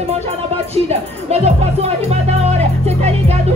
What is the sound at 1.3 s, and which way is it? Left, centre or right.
Music, right.